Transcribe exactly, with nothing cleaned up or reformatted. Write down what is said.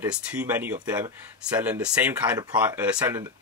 There's too many of them selling the same kind of price, uh, selling.